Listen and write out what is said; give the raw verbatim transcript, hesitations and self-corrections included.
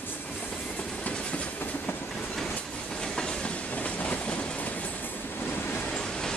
(no speech)